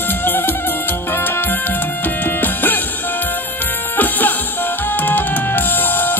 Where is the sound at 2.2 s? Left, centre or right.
Left.